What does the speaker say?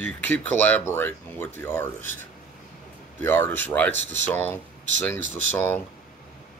You keep collaborating with the artist. The artist writes the song, sings the song.